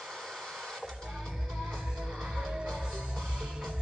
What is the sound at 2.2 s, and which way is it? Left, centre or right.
Music, centre.